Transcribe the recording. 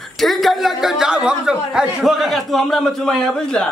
ठीक है, लग जाओ हम सब। हो काका, तू हमरा में चुमा है बुझला।